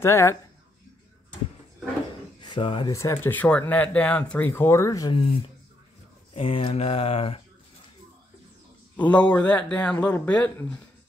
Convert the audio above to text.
That. So I just have to shorten that down 3/4 and lower that down a little bit. And